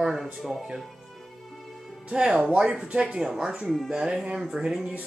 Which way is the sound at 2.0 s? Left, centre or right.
Right.